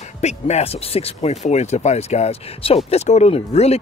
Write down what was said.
Big, massive 6.4 inch device, guys. So let's go to the really